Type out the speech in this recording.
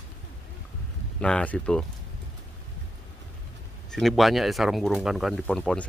Nah, situ. Sini banyak ya sarang burung kan di pohon-pohon.